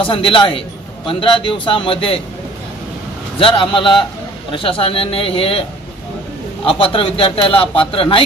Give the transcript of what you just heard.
दिलं आहे. 15 दिवसामध्ये जर आम्हाला प्रशासनाने हे अपात्र विद्यार्थ्याला पात्र नाही.